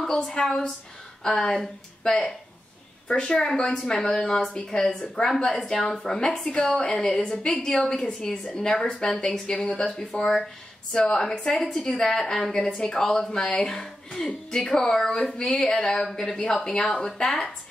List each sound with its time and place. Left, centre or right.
0.2 s a woman's voice: left
9.1 s a woman's voice: centre
12.6 s a woman's voice: left
12.9 s a woman's voice: centre